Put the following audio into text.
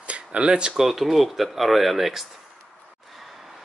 And let's go to look that area next.